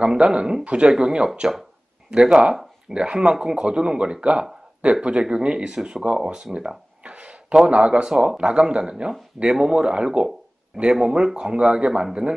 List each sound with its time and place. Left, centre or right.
0.0 s speech: centre